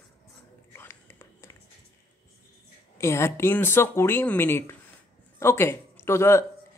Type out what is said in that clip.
320 minute. ওকে, তো।